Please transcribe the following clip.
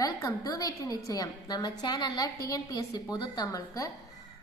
Welcome to வெற்றி நிச்சயம். நம்ம சேனல்ல டிஎன்பிஎஸ்சி பொது தமிழுக்கு.